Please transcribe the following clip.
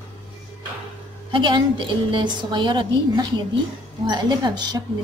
هاجي عند الصغيرة دي الناحية دي وهقلبها بالشكل.